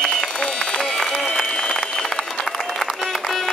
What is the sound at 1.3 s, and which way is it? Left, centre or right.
Applause, centre.